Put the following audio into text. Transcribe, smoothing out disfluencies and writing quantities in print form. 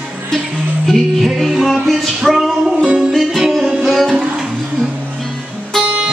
He came off his throne in heaven.